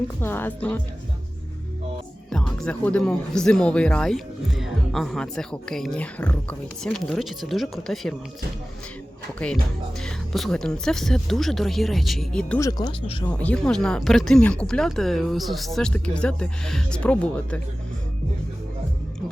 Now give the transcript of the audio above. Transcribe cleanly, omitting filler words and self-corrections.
Класно. Так, заходимо в зимовий рай. Ага, це хокейні рукавиці. До речі, це дуже крута фірма. Це хокейна. Послухайте, ну це все дуже дорогі речі. І дуже класно, що їх можна перед тим, як купляти, все ж таки взяти, спробувати.